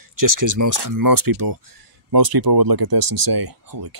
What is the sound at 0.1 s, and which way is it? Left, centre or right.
Speech, right.